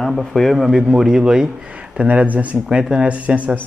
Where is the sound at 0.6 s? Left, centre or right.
Centre.